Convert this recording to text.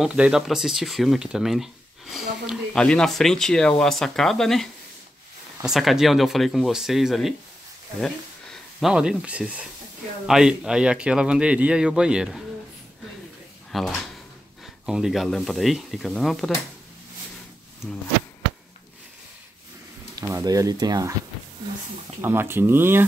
Que daí dá pra assistir filme aqui também, né? Ali na frente é a sacada, né? A sacadinha onde eu falei com vocês ali. É. Não, ali não precisa. Aí aqui é a lavanderia e o banheiro. Olha lá. Vamos ligar a lâmpada aí. Liga a lâmpada. Olha lá. Olha lá, daí ali tem a maquininha.